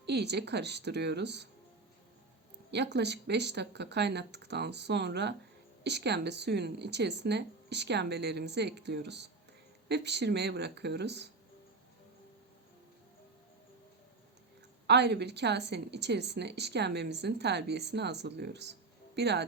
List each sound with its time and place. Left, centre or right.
0.0 s a woman's voice: right
2.7 s a woman's voice: right
14.8 s a woman's voice: right